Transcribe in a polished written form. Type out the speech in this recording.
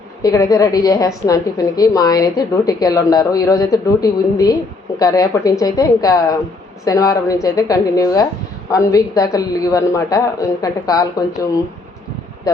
ఇక్కడైతే రెడీ చేసేస్తున్నాను టిఫిన్కి. మా ఆయన అయితే డ్యూటీకి వెళ్ళి ఉన్నారు. ఈరోజు అయితే డ్యూటీ ఉంది. ఇంకా రేపటి నుంచి అయితే, ఇంకా శనివారం నుంచి అయితే కంటిన్యూగా 1 వీక్ దాకా లీవ్ అనమాట. ఎందుకంటే కాలు కొంచెం.